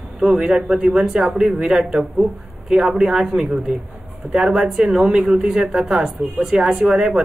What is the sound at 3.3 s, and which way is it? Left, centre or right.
A woman's voice, centre.